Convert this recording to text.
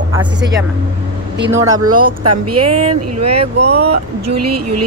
Así se llama. Dinora Blog también. Y luego Julie.